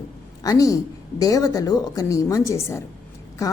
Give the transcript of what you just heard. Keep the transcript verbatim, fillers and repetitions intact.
అని దేవతలు ఒక నియమం చేశారు.